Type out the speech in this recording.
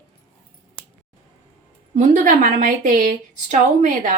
ముందుగా మనమైతే స్టవ్ మీద